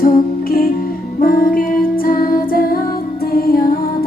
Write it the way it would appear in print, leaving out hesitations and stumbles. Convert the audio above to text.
토끼 먹이를 찾아 뛰어.